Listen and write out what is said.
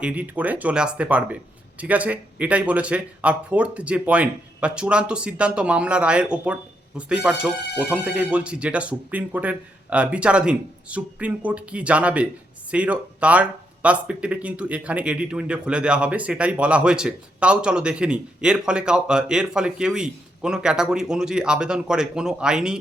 Edit করে চলে আসতে পারবে, ঠিক আছে, এটাই বলেছে। আর ফোর্থ যে পয়েন্ট বা চূড়ান্ত সিদ্ধান্ত মামলা রায়ের ওপর, বুঝতেই পারছো প্রথম থেকেই বলছি যেটা সুপ্রিম কোর্টের বিচারাধীন, সুপ্রিম কোর্ট কি জানাবে তার পার্সপেক্টিভে কিন্তু এখানে এডিট উইন্ডো খুলে দেওয়া হবে, সেটাই বলা হয়েছে। তাও চলো দেখে নিই। এর ফলে কেউই কোনো ক্যাটাগরি অনুযায়ী আবেদন করে কোনো আইনি।